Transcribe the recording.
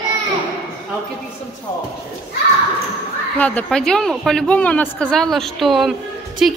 I'll give you some torches. Ладно, пойдем. По-любому она сказала, что